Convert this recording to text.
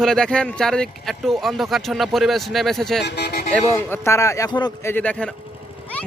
আসলে দেখেন চারিদিক একটু অন্ধকারচ্ছন্ন পরিবেশ নেমে এসেছে এবং তারা এখনও এই যে দেখেন।